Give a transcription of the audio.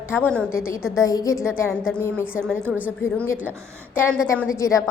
मठ्ठा बनवते. तर इथं दही घेतलं, त्यानंतर मी मिक्सरमध्ये थोडंसं फिरून घेतलं, त्यानंतर त्यामध्ये जिरा.